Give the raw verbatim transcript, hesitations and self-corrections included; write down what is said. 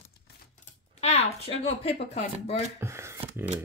Ouch, I got paper cut, bro. Yeah.